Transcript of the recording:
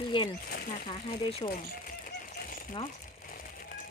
เย็นนะคะ ให้ได้ชม เนาะ